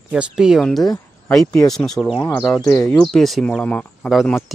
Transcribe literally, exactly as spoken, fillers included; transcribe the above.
எஸ்பியை வந்து ஐபிஎஸ்னு சொல்லுவோம். அதாவது யூபிஎஸ்சி மூலமாக, அதாவது மத்திய.